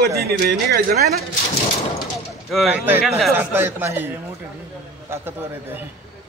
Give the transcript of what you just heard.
निघायचं नाही ना? सांगता येत नाही, ताकदवर येते.